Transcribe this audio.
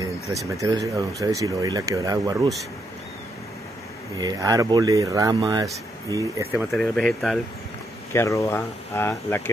Entre el cementerio de San José de Siloé y la quebrada Guarruz. Árboles, ramas y este material vegetal que arroja a la quebrada.